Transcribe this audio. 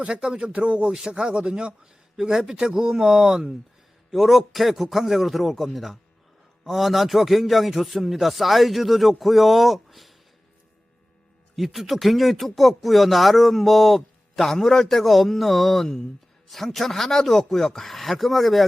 색감이 좀 들어오고 시작하거든요. 여기 햇빛에 구우면 요렇게 국황색으로 들어올 겁니다. 난초가 굉장히 좋습니다. 사이즈도 좋고요. 잎도 굉장히 두껍고요. 나름 뭐 나무랄 데가 없는 상처 하나도 없고요. 깔끔하게.